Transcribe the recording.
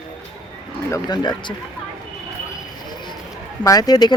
লোকজন যাচ্ছে বাইরে থেকে দেখে।